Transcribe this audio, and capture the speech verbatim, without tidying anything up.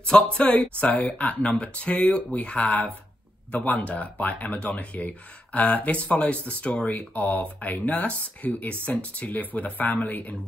Top two! So at number two, we have The Wonder by Emma Donoghue. Uh, this follows the story of a nurse who is sent to live with a family in